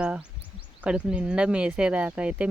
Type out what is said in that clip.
కడుపు నిండా మేసేదాకా అయితే.